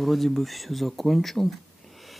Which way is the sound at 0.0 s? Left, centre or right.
Centre.